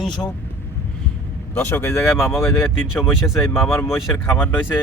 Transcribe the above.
300। দর্শক, এই জায়গায় মামা এই জায়গায় 300 মহিষ আছে। এই মামার মহিষের খামার রয়েছে।